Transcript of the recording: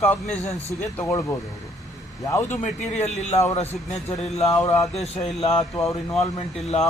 ಕಾಗ್ನಿಸೆನ್ಸ್ಗೆ ತಗೊಳ್ಬೋದು ಅವರು. ಯಾವುದು ಮೆಟೀರಿಯಲ್ ಇಲ್ಲ, ಅವರ ಸಿಗ್ನೇಚರ್ ಇಲ್ಲ, ಅವರ ಆದೇಶ ಇಲ್ಲ, ಅಥವಾ ಅವ್ರ ಇನ್ವಾಲ್ವ್ಮೆಂಟ್ ಇಲ್ಲ.